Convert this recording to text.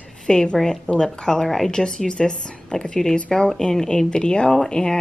Favorite lip color. I just used this like a few days ago in a video, and